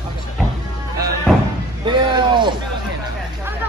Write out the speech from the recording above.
Bill!